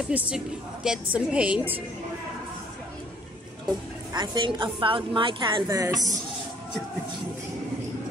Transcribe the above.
Is to get some paint. I think I found my canvas.